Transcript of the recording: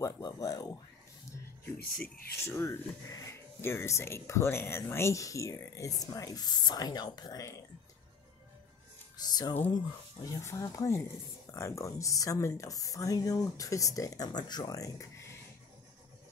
Whoa, whoa, whoa. You see, sure, there's a plan right here. It's my final plan. So, what your final plan is? I'm going to summon the final Twisted Animatronic.